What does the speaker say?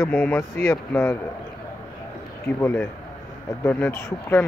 মৌমাছি আপনার কি বলে এক ধরনের শুক্রাণু।